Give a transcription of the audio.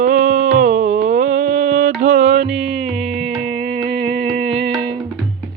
ধ্বনি।